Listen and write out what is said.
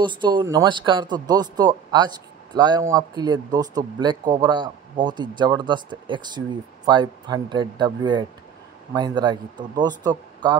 दोस्तों नमस्कार। तो दोस्तों आज लाया हूँ आपके लिए दोस्तों ब्लैक कोबरा, बहुत ही ज़बरदस्त XUV 500 W8 Mahindra की। तो दोस्तों।